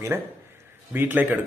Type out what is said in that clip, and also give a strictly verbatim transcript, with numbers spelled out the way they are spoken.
വീട്ടിലേക്ക് എടുക്കും.